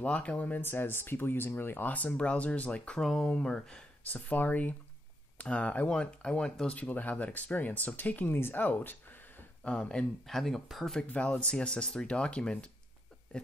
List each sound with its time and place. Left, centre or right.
0.0 s speech: left
3.0 s speech: centre
4.0 s speech: left; by 6.7 s centre
6.7 s speech: left
9.8 s speech: centre
10.2 s speech: centre
11.1 s speech: left
13.3 s a sound: centre